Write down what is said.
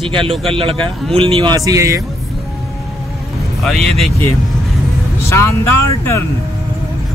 का लोकल लड़का, मूल निवासी है ये। और ये देखिए शानदार टर्न।